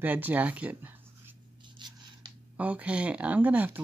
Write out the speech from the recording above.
Bed jacket. Okay, I'm gonna have to